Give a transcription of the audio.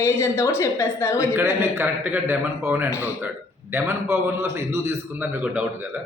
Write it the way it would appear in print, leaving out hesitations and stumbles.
Age ఎంతో కూడా చెప్పేస్తారు అని చెప్పి. ఇక్కడే మీకు కరెక్ట్ గా డెమన్ పవన్ ఎంటర్ అవుతాడు. డెమన్ పవన్ అసలు ఎందుకు తీసుకుందని మీకు డౌట్ కదా.